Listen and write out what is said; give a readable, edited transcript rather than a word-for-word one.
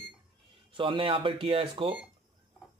सो हमने यहाँ पर किया इसको।